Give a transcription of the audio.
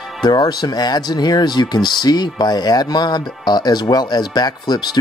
There are some ads in here, as you can see, by AdMob, as well as Backflip.